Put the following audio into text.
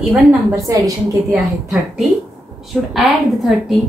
Even नंबरचं addition किती आहे? 30. Should add the 30.